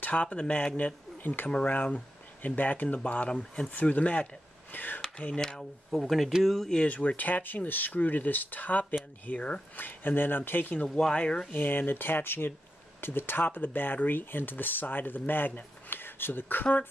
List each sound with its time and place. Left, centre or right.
0.0 s speech: left
5.2 s speech: centre
5.9 s speech: centre
6.9 s speech: left
11.0 s speech: centre
11.5 s speech: left